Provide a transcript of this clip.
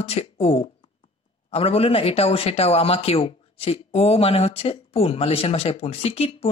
হচ্ছে ও। আমরা বলি না এটাও সেটাও আমাকেও, সেই ও মানে হচ্ছে পুন, মালয়েশিয়ান ভাষায় পুন। সিকিট পুন।